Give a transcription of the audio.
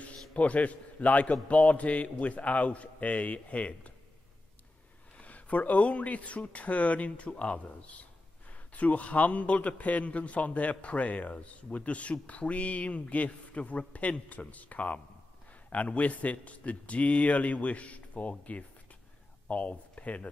Put it, like a body without a head. For only through turning to others, through humble dependence on their prayers, would the supreme gift of repentance come, and with it the dearly wished for gift of penitence.